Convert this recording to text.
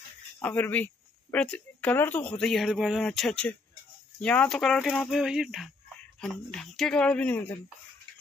और फिर भी बट कलर तो होता ही है हर बार अच्छे अच्छे। यहाँ तो कलर के नाम पे भाई ढंग के कलर भी नहीं मिलते।